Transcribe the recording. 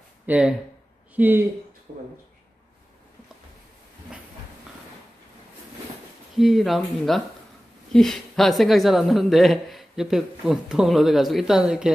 예, 잠깐만요. 히람인가? 생각이 잘 안 나는데 옆에 분 도움을 얻어가지고 일단 이렇게.